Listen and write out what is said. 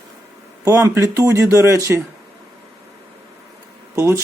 По амплітуді, до речі,